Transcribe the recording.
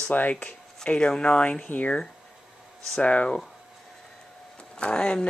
Like 8:09 here, so I am.